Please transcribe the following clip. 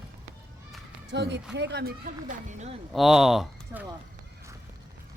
저기 대감이 타고 다니는 아. 저거.